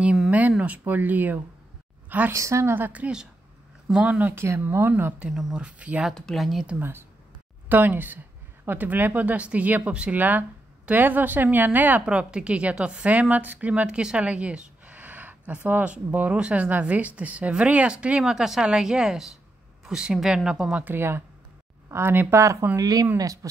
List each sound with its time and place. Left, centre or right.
0.3 s a woman's voice: right
2.3 s a woman's voice: right
2.7 s speech: right
5.2 s a woman's voice: centre
5.6 s a woman's voice: centre
6.0 s speech: centre
6.8 s speech: right
12.1 s a woman's voice: centre
20.8 s speech: right
22.4 s a woman's voice: right
22.8 s speech: right